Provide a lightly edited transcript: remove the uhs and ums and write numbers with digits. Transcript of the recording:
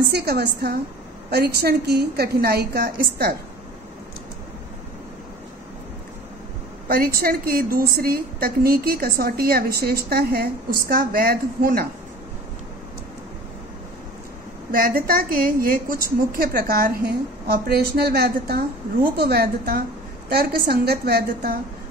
मानसिक अवस्था परीक्षण की कठिनाई का स्तर। परीक्षण की दूसरी तकनीकी कसौटी या विशेषता है उसका वैध होना। वैधता के ये कुछ मुख्य प्रकार हैं: ऑपरेशनल वैधता, रूप वैधता, तर्कसंगत वैधता।